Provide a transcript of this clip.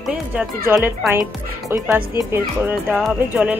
যাতে জলের পাইপ ওই পাশ দিয়ে বের করে দেওয়া হবে। জলের।